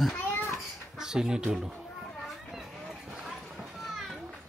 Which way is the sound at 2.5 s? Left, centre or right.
Centre.